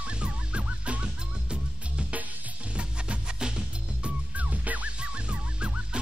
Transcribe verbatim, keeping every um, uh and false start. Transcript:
(no speech)